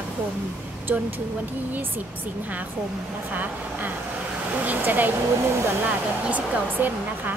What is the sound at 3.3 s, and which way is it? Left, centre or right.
Speech, right.